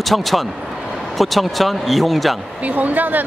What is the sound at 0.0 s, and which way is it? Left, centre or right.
Speech, centre.